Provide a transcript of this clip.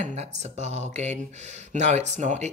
That's a bargain. No, it's not.